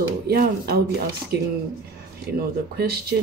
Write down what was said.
So yeah, I'll be asking, you know, the question.